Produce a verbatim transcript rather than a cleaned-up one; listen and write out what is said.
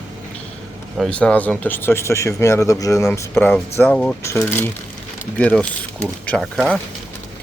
No i znalazłem też coś, co się w miarę dobrze nam sprawdzało, czyli gyros z kurczaka.